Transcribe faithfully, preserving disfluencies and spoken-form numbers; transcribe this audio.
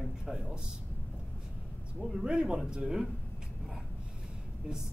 Chaos. So what we really want to do is